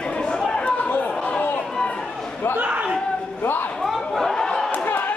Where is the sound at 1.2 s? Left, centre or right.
Left.